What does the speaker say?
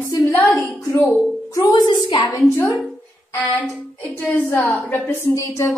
Similarly, crow. Crow is a scavenger and it is representative